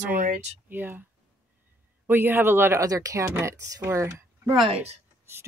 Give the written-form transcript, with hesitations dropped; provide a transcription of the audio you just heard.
Storage. Yeah. Well, you have a lot of other cabinets for Right.